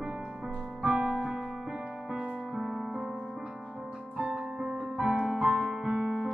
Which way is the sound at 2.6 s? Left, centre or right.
Centre.